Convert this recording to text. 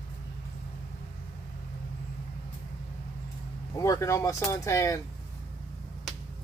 I'm working on my suntan.